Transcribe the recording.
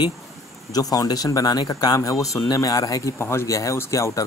जो फाउंडेशन बनाने का काम है वो सुनने में आ रहा है कि पहुंच गया है उसके आउटर।